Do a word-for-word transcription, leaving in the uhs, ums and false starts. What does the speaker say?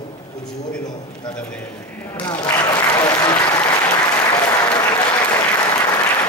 U Đurino tada vreme. Bravo.